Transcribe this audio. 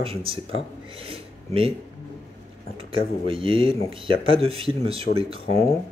Je ne sais pas. Mais en tout cas, vous voyez, donc il n'y a pas de film sur l'écran.